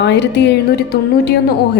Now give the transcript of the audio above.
1791 ഓഹരി.